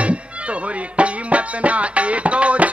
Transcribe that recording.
तोहरी कीमत ना एको।